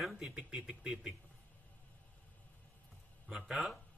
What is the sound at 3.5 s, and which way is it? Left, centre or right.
Speech, centre.